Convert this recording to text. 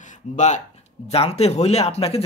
বা জানতে হইলে আপনাকে।